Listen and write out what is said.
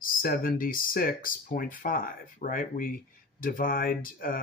76.5, right? We divide